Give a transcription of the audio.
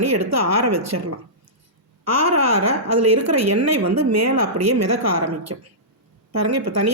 எடுத்து ஆற வச்சிடலாம். ஆற ஆற அதில் இருக்கிற எண்ணெய் வந்து மேலே அப்படியே மிதக்க ஆரம்பிக்கும். பாருங்கள், இப்போ தனியாக.